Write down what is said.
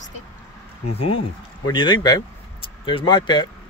What do you think, babe? There's my pit.